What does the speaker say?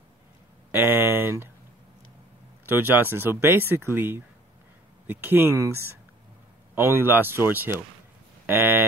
and Joe Johnson. So basically, the Kings only lost George Hill. And